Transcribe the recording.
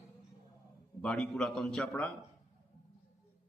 বাড়ি পুরাতন চাপড়া।